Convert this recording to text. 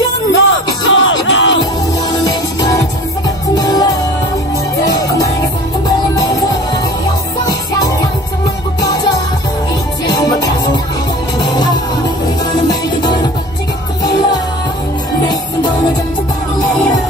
너는 내 천사 같은 달콤하게 사탕 발린 말도 착한 척 말고 꺼져. 이제 뭐 다시.